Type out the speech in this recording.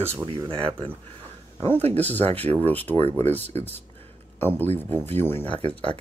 This would even happen. I don't think this is actually a real story, but it's unbelievable viewing. I could